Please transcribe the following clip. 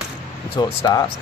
until it starts.